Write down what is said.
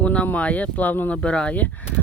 Вона має, плавно набирає.